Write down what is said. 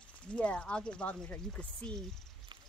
Yeah, I'll get Valdemar. You could see.